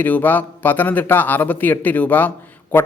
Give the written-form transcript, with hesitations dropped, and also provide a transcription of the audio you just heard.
രൂപ, പത്തനംതിട്ട 68 രൂപ.